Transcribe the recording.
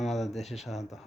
আমাদের দেশে সাধারণত।